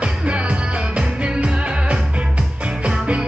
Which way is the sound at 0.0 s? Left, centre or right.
Right.